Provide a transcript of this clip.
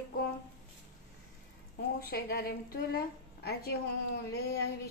હું શૈદા રેમતુલા. આજે હું લઈ આવી.